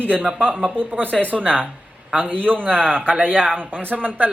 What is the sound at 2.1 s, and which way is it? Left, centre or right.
Speech, right.